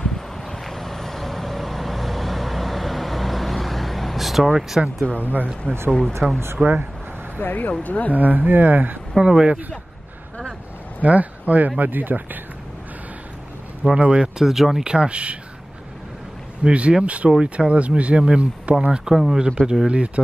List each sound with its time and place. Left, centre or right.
0.0 s vehicle: centre
5.0 s speech: left
5.9 s speech: centre
6.6 s speech: right
7.3 s speech: left
8.1 s speech: right
9.1 s speech: centre
11.0 s speech: right
13.9 s speech: right
14.4 s speech: centre
14.9 s speech: centre
16.6 s speech: right
18.9 s speech: centre